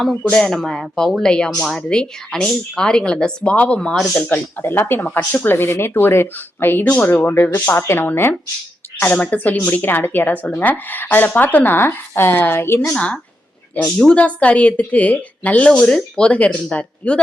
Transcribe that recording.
நாமும் கூட நம்ம பவுல் ஐயா மாதிரி அநேக காரியங்கள், அந்த சுபாவ மாறுதல்கள் அது எல்லாத்தையும் நம்ம கற்றுக்கொள்ள வேண்டும். நேற்று ஒரு இது ஒரு ஒன்று இது பார்த்தேன் ஒண்ணு, அதை மட்டும் சொல்லி முடிக்கிறேன். அடுத்து யாராவது சொல்லுங்க. அதுல பார்த்தோம்னா என்னன்னா, யூதாஸ் காரியத்துக்கு நல்ல ஒரு போதகர் இருந்தார்.